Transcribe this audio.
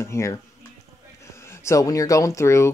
Here. So when you're going through,